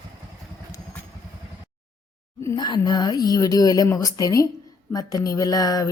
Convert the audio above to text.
ನಾನು ಈ ವಿಡಿಯೋ ಎಲ್ಲೇ ಮುಗಿಸ್ತೇನೆ. ಮತ್ತು ನೀವೆಲ್ಲ.